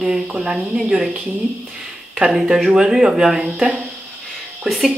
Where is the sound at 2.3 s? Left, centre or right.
Centre.